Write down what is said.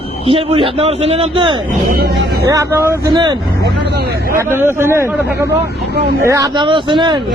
কিসের পুলিশ? আপনি আমার চেনেন? আপনি আপনি আমার চেনেন? আপনি আমার চেনেন? আপনি আমার চেনেন?